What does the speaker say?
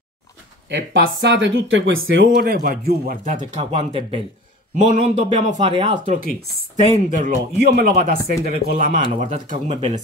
E passate tutte queste ore, voglio, guardate qua quanto è bello. Mo non dobbiamo fare altro che stenderlo. Io me lo vado a stendere con la mano, guardate qua com'è bello.